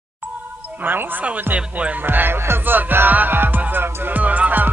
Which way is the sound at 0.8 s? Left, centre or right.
Right.